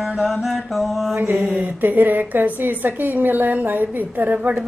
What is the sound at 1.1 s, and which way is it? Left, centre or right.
A woman's voice, right.